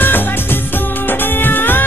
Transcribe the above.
بٹ سوہنیا۔